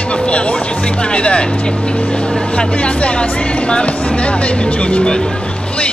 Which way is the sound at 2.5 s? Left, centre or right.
Left.